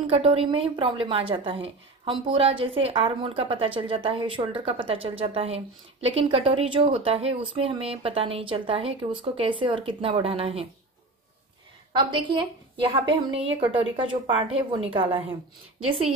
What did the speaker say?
कटोरी में ही प्रॉब्लम आ जाता है। हम पूरा जैसे आर्महोल का पता चल जाता है, शोल्डर का पता चल जाता है, लेकिन कटोरी जो होता है उसमें हमें पता नहीं चलता है कि उसको कैसे और कितना बढ़ाना है। अब देखिए यहाँ पे हमने ये कटोरी का जो पार्ट है वो निकाला है। जैसे।